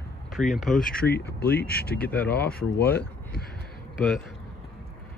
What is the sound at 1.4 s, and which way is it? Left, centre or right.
Speech, left.